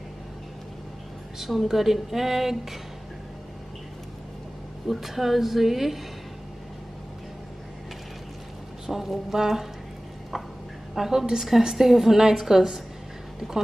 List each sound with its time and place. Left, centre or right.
1.4 s a woman's voice: centre
4.8 s a woman's voice: centre
8.8 s a woman's voice: centre
11.0 s a woman's voice: centre